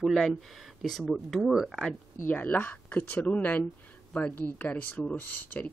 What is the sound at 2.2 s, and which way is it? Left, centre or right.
Speech, left.